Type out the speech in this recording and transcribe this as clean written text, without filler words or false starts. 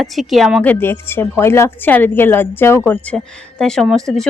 কে আমাকে দেখছে, ভয় লাগছে আর এদিকে লজ্জাও করছে, তাই সমস্ত কিছু।